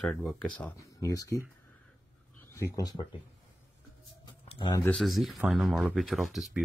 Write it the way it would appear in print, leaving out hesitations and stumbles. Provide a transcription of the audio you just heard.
Thread work के साथ। ये इसकी sequence पट्टी। And this is the final model picture of this.